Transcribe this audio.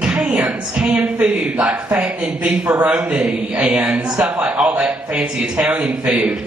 Canned food, like fattening beefaroni and stuff like all that fancy Italian food.